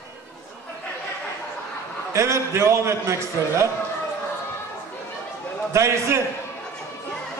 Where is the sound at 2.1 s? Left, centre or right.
Right.